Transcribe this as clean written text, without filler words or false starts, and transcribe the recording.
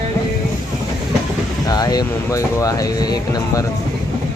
हा आहे मुंबई गोवा हायवे, एक नंबर.